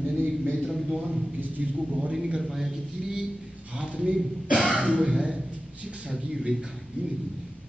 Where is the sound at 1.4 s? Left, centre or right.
Right.